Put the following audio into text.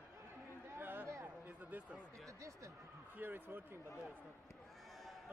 Between there and there. It's the distance. It's the distance. Here it's working, but there it's not.